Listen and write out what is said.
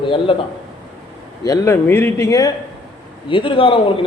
எல்லை தான். எல்லை மீறிட்டீங்க, எதிர்காலம் உங்களுக்கு.